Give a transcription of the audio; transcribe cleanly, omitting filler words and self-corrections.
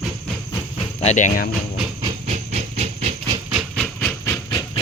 ลายแดงงามครับผม